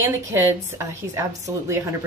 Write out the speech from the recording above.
And the kids, he's absolutely 100%